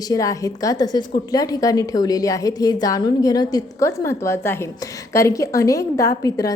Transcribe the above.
आहेत का, तसेच कुठल्या ठिकाणी ठेवलेली आहेत हे जाणून घेणं तितकंच महत्त्वाचं आहे. कारण की अनेकदा पितरां